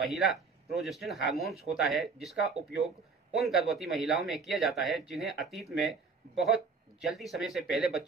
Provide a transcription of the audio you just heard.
महिला progestin hormones होता है, जिसका उपयोग उन गर्भवती महिलाओं में किया जाता है जिन्हें अतीत में बहुत जल्दी समय से पहले बच्चे।